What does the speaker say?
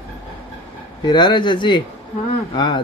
फिर आ रहे चाची? हाँ। हाँ।